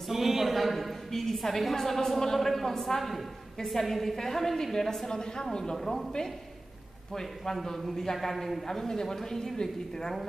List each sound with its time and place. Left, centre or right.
0.1 s a sound: centre
1.1 s a woman's voice: centre
3.0 s a man's voice: centre
5.0 s a woman's voice: left
7.8 s a man's voice: centre
8.6 s a woman's voice: centre